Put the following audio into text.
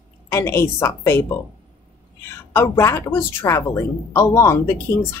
An Aesop Fable. A rat was traveling along the king's